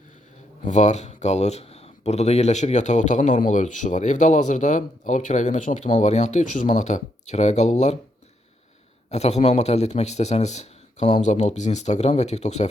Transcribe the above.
var, qalır. Burada da yerləşir yataq otağı, normal ölçüsü var. Evdə hal-hazırda alıb kirayə vermək üçün optimal variantdır. 300 manata kirayə qalırlar. Ətraflı məlumat əldə etmək istəsəniz kanalımıza abunə olub bizi Instagram və TikTok səhifəmizdə.